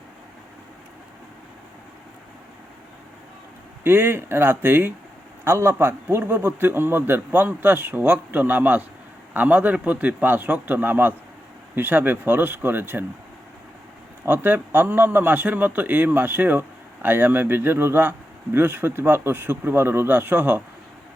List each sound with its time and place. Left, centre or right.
3.8 s a man's voice: right
14.3 s a man's voice: right